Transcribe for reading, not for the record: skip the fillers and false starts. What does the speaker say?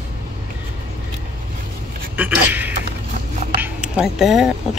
Like that.